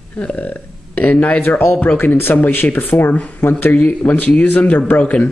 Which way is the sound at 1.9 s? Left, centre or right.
Left.